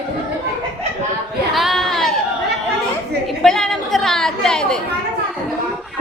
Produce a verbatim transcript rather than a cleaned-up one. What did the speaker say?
ആ, ഇപ്പോഴാണ് നമുക്ക് റാത്തായത്.